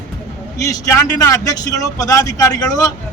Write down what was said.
ಈ ಸ್ಟ್ಯಾಂಡಿನ ಅಧ್ಯಕ್ಷಗಳು, ಪದಾಧಿಕಾರಿಗಳು.